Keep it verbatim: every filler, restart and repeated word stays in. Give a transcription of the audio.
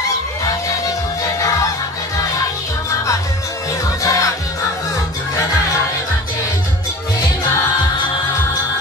Acheni kutenda matendo yaliyo mabaya, nikuteni kwangu kutenda yale matendo mema.